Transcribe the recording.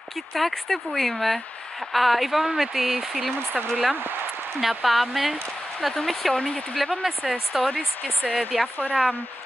Κοιτάξτε που είμαι. Είπαμε με τη φίλη μου τη Σταυρούλα να πάμε να δούμε χιόνι, γιατί βλέπαμε σε stories και σε διάφορα.